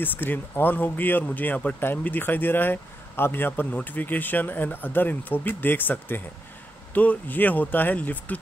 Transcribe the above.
Screen on हो गई और मुझे यहाँ पर टाइम भी दिखाई दे रहा है। आप यहाँ पर notification and other info भी देख सकते हैं। तो ये होता है लिफ्ट।